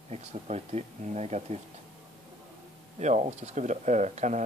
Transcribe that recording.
X upphöjt till negativt. Ja, och så ska vi då öka den här.